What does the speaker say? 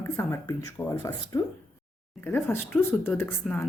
సమర్పించుకోవాలి first కదా. First శుద్ధోదక స్నానం.